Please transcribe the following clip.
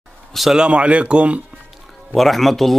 السلام عليكم ورحمة.